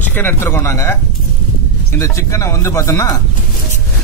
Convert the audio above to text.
Chicken எடுத்துருக்கோம் நாங்கள். இந்த சிக்கனை வந்து பார்த்தோம்னா